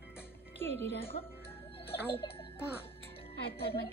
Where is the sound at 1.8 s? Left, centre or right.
Left.